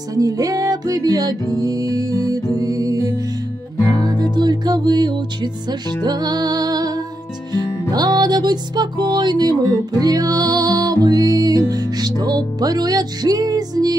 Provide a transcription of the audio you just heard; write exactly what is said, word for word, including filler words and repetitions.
Нелепыми обиды. Надо только выучиться ждать, надо быть спокойным и упрямым, чтоб порой от жизни.